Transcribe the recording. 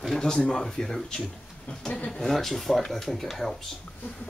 And it doesnae matter if you're out of tune. In actual fact, I think it helps.